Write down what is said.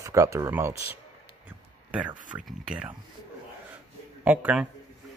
Forgot the remotes. You better freaking get them. Okay.